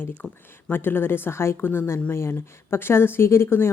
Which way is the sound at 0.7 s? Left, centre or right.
Left.